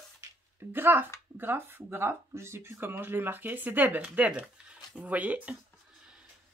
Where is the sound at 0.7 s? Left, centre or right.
Right.